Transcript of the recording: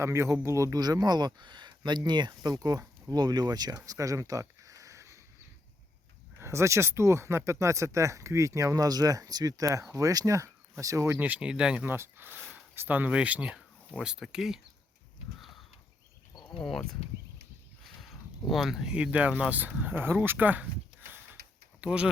Там його було дуже мало на дні пилковловлювача, скажімо так. Зачасту на 15 квітня у нас вже цвіте вишня. На сьогоднішній день у нас стан вишні ось такий. От. Вон іде в нас грушка. Тоже.